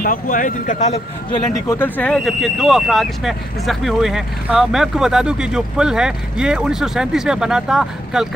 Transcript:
हुआ है जिनका ताल्लुक जो लंडी कोतल से है, जबकि 2 अफराद इसमें ज़ख्मी हुए हैं। मैं आपको बता दूं कि जो पुल है ये 1937 में बना था।